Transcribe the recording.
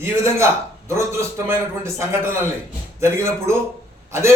ఈ విధంగా దురదృష్టమైనటువంటి సంఘటనల్ని జరిగినప్పుడు అదే.